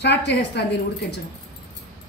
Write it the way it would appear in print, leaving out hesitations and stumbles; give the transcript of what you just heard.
Start చేసేస్తాను దీన్ని ఉడికించడం.